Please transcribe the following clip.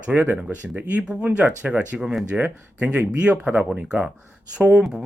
줘야 되는 것인데 이 부분 자체가 지금 현재 굉장히 미흡하다 보니까 소음 부분.